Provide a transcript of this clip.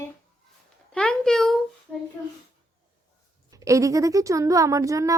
Thank you. এইদিকে দেখি চন্দু আমার জন্য।